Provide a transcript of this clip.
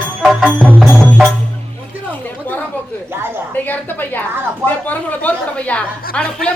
டேய் புறம்போக்கு. யாரு? டேய் இறத்த பையா. டேய் புறம்போல போர் போட பையா. ஆனா புள்ள.